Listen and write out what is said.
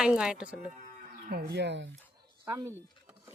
வாங்கிட்டு சொல்லு. Tamil.